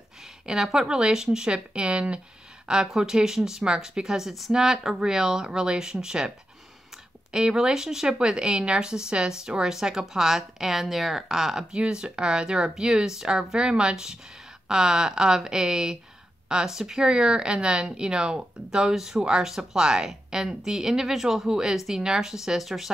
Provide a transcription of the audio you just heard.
And I put relationship in quotation marks because it's not a real relationship. A relationship with a narcissist or a psychopath and their abused are very much of a superior, and then, you know, those who are supply. And the individual who is the narcissist or